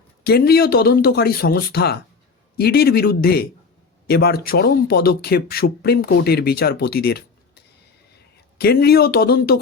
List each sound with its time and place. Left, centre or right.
0.3 s speech: left